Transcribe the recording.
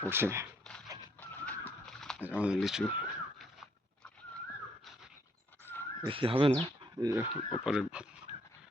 পড়ছে আমাদের লিচু বেশি হবে না, এই ওপারে।